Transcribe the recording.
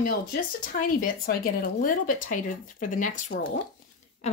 Mill just a tiny bit so I get it a little bit tighter for the next roll. And